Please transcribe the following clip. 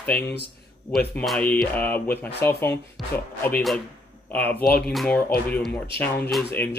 things with my cell phone. So I'll be like vlogging more, I'll be doing more challenges, and